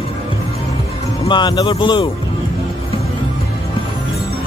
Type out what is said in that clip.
Come on, another blue.